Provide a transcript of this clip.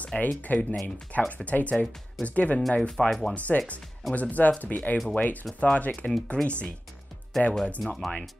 A, codenamed Couch Potato, was given No 516 and was observed to be overweight, lethargic and greasy. Their words, not mine.